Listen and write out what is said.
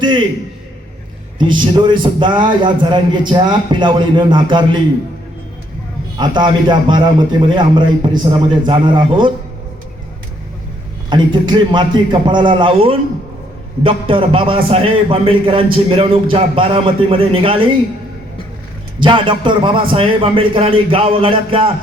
ती शिदोरी सुद्धा या जरांगेच्या पिलावळीनं नाकारली. आता आम्ही त्या बारामतीमध्ये अमराई परिसरामध्ये जाणार आहोत आणि तिथली माती कपाळाला लावून डॉक्टर बाबासाहेब आंबेडकरांची मिरवणूक ज्या बारामतीमध्ये निघाली, ज्या डॉक्टर बाबासाहेब आंबेडकरांनी गावगाड्यातल्या.